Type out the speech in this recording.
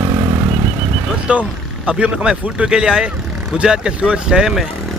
दोस्तों अभी हम लोग हमारे फूड टूर के लिए आए गुजरात के सूरत शहर में।